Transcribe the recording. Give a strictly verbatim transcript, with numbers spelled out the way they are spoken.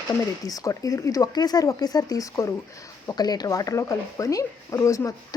మీద తీసుకో ఇది ఇది ఒకేసారి ఒకేసారి తీసుకోరు. ఒక లీటర్ వాటర్లో కలుపుకొని రోజు మొత్తం.